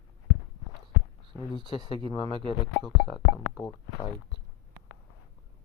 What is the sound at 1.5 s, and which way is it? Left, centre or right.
Speech, centre.